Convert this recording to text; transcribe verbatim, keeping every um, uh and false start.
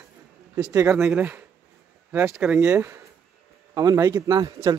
Stay करने के लिए, रेस्ट करेंगे। अमन भाई कितना चल।